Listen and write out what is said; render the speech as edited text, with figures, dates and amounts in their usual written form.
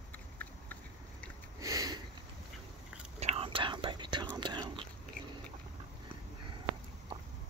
Calm down, baby, calm down.